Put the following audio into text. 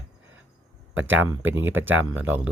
ประจำเป็นอย่างนี้ประจำลองดู